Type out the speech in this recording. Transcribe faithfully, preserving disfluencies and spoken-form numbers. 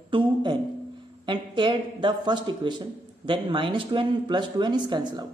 two n and add the first equation, then minus two n plus two n is cancel out.